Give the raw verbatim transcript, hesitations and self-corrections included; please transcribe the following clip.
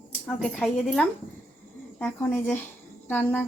ওকে খাইয়ে দিলাম। এখন এই যে রান্না।